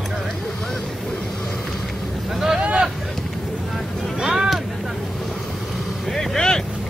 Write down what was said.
Hey, Red!